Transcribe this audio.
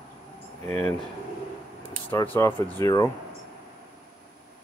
And it starts off at 0.